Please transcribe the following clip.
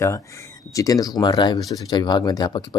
जितेंद्र कुमार राय विश्व शिक्षा विभाग में अध्यापक के पद।